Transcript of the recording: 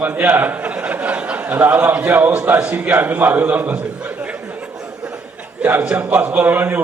द्या. आता आज आमची अवस्था अशी की आम्ही मागे जाऊन बसायचो. चार चार पाच पाच वेळा.